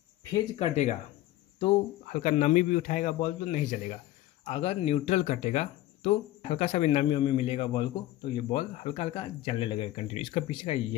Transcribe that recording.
Phase कटेगा तो हल्का नमी भी उठाएगा बॉल तो नहीं जलेगा। अगर न्यूट्रल कटेगा तो हल्का सा भी नमी वमी मिलेगा बॉल को तो ये बॉल हल्का हल्का जलने लगेगा कंटिन्यू। इसका पीछे का।